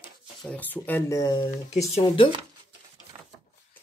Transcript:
سؤال question 2.